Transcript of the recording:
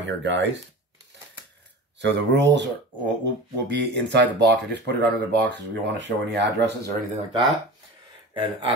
Here, guys. So the rules will be inside the box. I just put it under the box because we don't want to show any addresses or anything like that. And